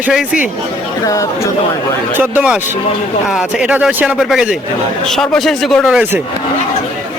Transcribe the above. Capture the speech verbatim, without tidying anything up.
হয়ে গেছি? চোদ্দ মাস। আচ্ছা, এটা যাবে ছিয়ানব্বই প্যাকেজে। সর্বশেষ যে গরুটা রয়েছে।